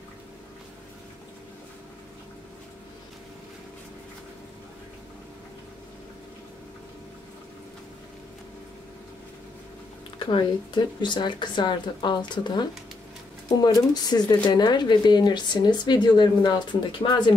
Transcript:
Gayet de güzel kızardı altı da. Umarım siz de dener ve beğenirsiniz. Videolarımın altındaki malzeme